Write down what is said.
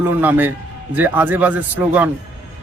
নামে যে আজে বাজে স্লোগান।